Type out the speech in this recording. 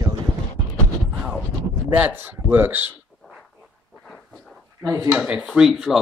Show you how that works. Now if you have a free flow.